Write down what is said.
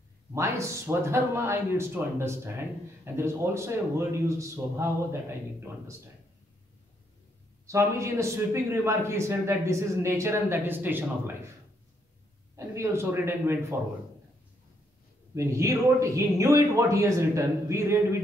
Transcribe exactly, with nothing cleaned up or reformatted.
My swadharma I needs to understand, and there is also a word used, swabhava, that I need to understand. Swamiji, in a sweeping remark, he said that this is nature and that is station of life. And we also read and went forward. When he wrote, he knew it what he has written. We read, we